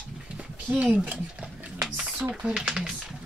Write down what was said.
Pięknie. Super pies.